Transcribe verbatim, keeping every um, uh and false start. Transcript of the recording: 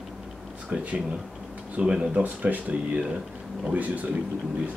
Scratching. Uh. So when the dog scratch the ear, always use a leaf to do this.